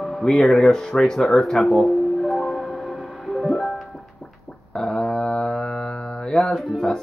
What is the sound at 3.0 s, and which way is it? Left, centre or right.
Music, centre.